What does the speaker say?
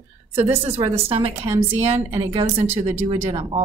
So this is where the stomach comes in and it goes into the duodenum.